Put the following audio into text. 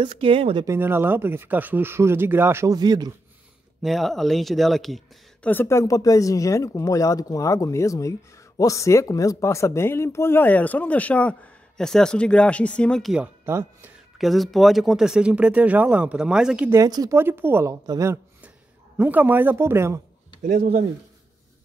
Queima, dependendo da lâmpada, que fica suja de graxa o vidro, né, a lente dela aqui. Então você pega um papel higiênico molhado com água mesmo aí, ou seco mesmo, passa bem e limpou, já era. Só não deixar excesso de graxa em cima aqui, ó, tá? Porque às vezes pode acontecer de empretejar a lâmpada, mas aqui dentro vocês podem pôr lá, ó, tá vendo? Nunca mais dá problema. Beleza, meus amigos?